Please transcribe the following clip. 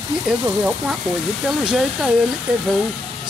Resolver alguma coisa. E pelo jeito é ele que vem.